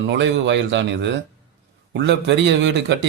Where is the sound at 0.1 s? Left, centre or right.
Right.